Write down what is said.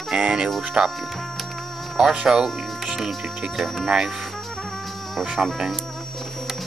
And it will stop you. Also, you just need to take a knife or something.